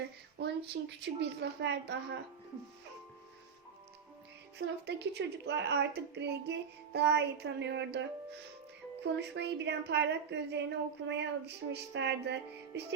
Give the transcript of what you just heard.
Onun için küçük bir zafer daha. Sınıftaki çocuklar artık Greg'i daha iyi tanıyordu. Konuşmayı bilen parlak gözlerini okumaya alışmışlardı.